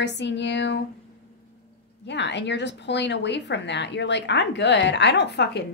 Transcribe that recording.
You. Yeah, and you're just pulling away from that. You're like, I'm good. I don't fucking